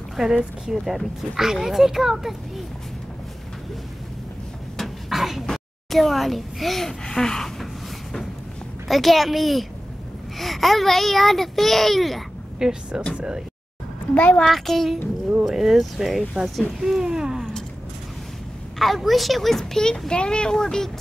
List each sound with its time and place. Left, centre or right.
0.1 s a sound: centre
0.7 s speech: centre
4.7 s a sound: centre
5.5 s a child's voice: centre
8.8 s speech: centre
12.5 s speech: centre
14.1 s a woman's voice: left
14.4 s speech: centre
16.8 s a sound: centre
18.8 s speech: centre
19.6 s speech: centre